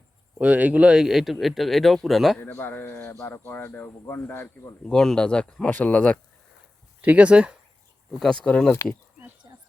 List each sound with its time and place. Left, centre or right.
0.3 s speech: right; by 2.4 s centre
2.4 s speech: left
4.9 s speech: centre
7.0 s speech: centre
8.2 s speech: centre
9.4 s a sound: right